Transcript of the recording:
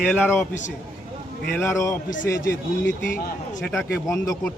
BLRO অফিসে যে দুর্নীতি সেটাকে বন্ধ করতে।